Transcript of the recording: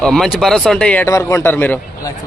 మంచి భరోసా ఉంటే ఏటి వరకు ఉంటారు మీరు?